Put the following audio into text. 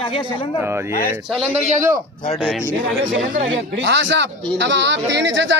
और ये शैलेंद्र जी जो। हाँ साहब, अब आप तीन ही।